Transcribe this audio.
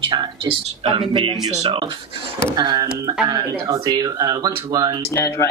Chat, just I'm in the me and lesson. yourself. And I'll do a one-to-one nerd.